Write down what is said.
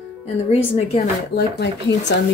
And the reason, again, I like my paints on